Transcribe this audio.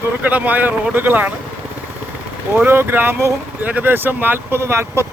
ദുർഘടമായ റോഡുകളാണ്. ഓരോ ഗ്രാമവും ഏകദേശം 40-45.